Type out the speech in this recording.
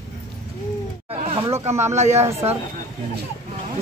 हम लोग का मामला यह है सर।